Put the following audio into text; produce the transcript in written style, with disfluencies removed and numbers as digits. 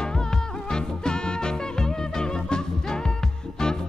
Rasta, I say he's an imposter.